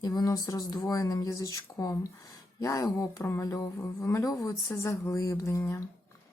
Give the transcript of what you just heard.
І воно з роздвоєним язичком. Я його промальовую, вимальовую це заглиблення.